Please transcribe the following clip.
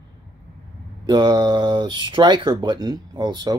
striker button also.